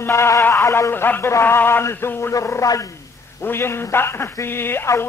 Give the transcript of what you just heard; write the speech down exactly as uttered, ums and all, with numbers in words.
ما على الغبرة نزول الري ويندق في أو.